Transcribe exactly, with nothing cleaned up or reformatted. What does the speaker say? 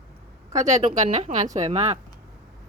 เข้าใจตรงกันนะ งานสวยมาก